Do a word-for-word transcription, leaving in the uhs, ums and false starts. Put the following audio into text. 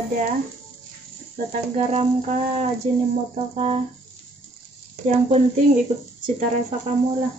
Dia letak garam kah, Ajinomoto kah, yang penting ikut cita rasa kamu lah.